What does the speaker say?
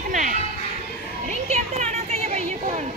है, रिंग के अंदर आना चाहिए भाई ये कौन।